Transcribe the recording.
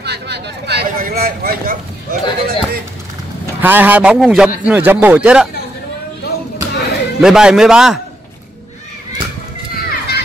Hai bóng không dấm bổ chết á. 17-13.